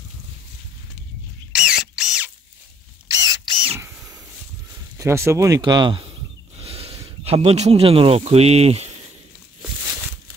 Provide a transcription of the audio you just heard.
제가 써보니까 한번 충전으로 거의